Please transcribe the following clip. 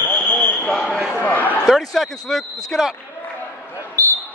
30 seconds, Luke. Let's get up.